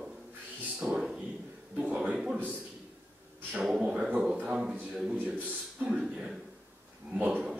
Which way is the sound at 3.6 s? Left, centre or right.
Centre.